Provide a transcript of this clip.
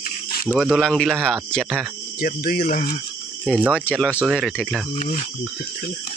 Do dolang di la ha, chet ha. Chet do lang. No chet lo so re thek lang. Re thek lang.